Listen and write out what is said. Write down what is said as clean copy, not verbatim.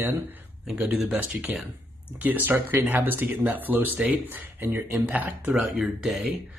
And go do the best you can. Start creating habits to get in that flow state and your impact throughout your day.